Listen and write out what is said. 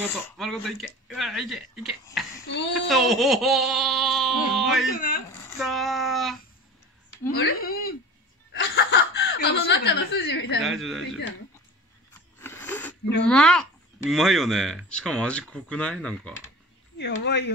ごと丸ごといけ。うわ、いけいけ。おおー、いったー。あれ、あの中の筋みたいな。大丈夫大丈夫。うまっ。うまいよね。しかも味濃くない？なんか。やばいよ。